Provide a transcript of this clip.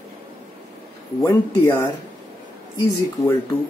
1 TR is equal to.